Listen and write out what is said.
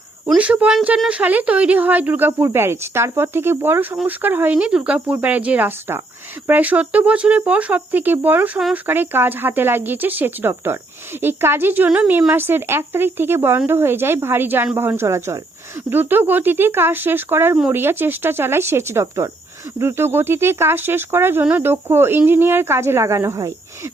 1955 সালে তৈরি হয় দুর্গাপুর ব্যারেজ। তারপর থেকে বড় সংস্কার হয়নি দুর্গাপুর ব্যারেজের রাস্তা। প্রায় 70 বছরের পর সব থেকে বড় সংস্কারের কাজ হাতে লাগিয়েছে সেচ দপ্তর। এই কাজের জন্য মে মাসের 1 তারিখ থেকে বন্ধ হয়ে যায় ভারী যানবাহন চলাচল। দ্রুত গতিতে কাজ শেষ করার মরিয়া চেষ্টা চালায় সেচ দপ্তর। দ্রুত গতিতে কাজ শেষ করার জন্য দক্ষ ইঞ্জিনিয়ার কাজে লাগানো হয়।